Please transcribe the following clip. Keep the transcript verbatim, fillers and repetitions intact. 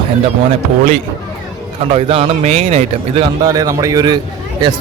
എന്റെ മോനെ, പൊളി. കണ്ടോ, ഇതാണ് മെയിൻ ഐറ്റം. ഇത് കണ്ടാലേ നമ്മുടെ ഈ ഒരു എസ്.